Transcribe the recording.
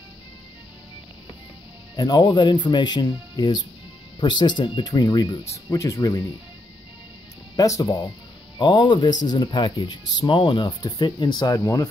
And all of that information is persistent between reboots, which is really neat. Best of all, all of this is in a package small enough to fit inside one of